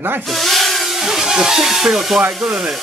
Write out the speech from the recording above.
Nice. The sticks feel quite good, isn't it?